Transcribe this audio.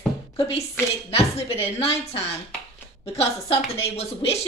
Could be sick, not sleeping at nighttime because of something they was wishing.